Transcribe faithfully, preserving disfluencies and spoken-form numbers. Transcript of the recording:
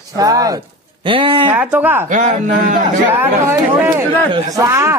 छह। छह तो का? छह तो है सात।